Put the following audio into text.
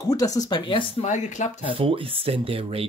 Gut, dass es beim ersten Mal geklappt hat. Wo ist denn der Ray?